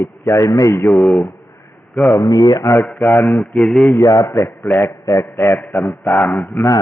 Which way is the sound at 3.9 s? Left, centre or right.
Left.